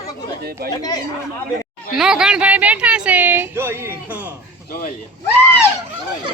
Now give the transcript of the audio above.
નો ગણભાઈ બેઠા છે.